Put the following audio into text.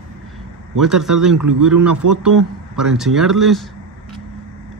Voy a tratar de incluir una foto para enseñarles.